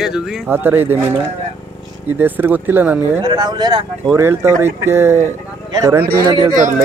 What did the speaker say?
ಆ ಥರ ಇದೆ ಮೀನು. ಇದು ಹೆಸರು ಗೊತ್ತಿಲ್ಲ ನನಗೆ. ಅವ್ರು ಹೇಳ್ತಾವ್ರೆ ಇದಕ್ಕೆ ಕರೆಂಟ್ ಮೀನು ಅಂತ ಹೇಳ್ತಾರೆ.